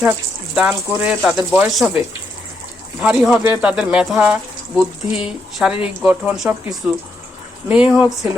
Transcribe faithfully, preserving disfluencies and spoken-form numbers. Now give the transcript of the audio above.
দান করে তাদের বয়স হবে, ভারী হবে, তাদের মেধা, বুদ্ধি, শারীরিক গঠন সব কিছু, মেয়ে হোক ছেলে।